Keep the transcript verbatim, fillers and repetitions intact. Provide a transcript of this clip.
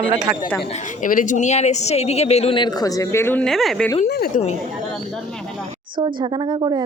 আমরা থাকতাম। এবারে জুনিয়র এসছে এইদিকে বেলুনের খোঁজে। বেলুন নেবে, বেলুন নেবে তুমি? সো ঝাঁকানাকা করে।